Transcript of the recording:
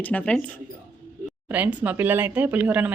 ఇచ్చిన ఫ్రెండ్స్. మా పిల్లలైతే పులిహోరను.